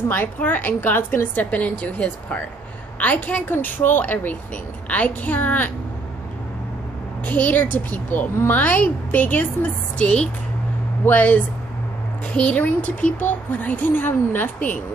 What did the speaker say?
My part, and God's going to step in and do his part. I can't control everything. I can't cater to people. My biggest mistake was catering to people when I didn't have nothing.